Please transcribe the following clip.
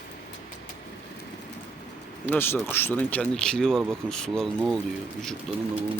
Arkadaşlar kuşların kendi kiri var, bakın suları ne oluyor? Vücutlarında bunun.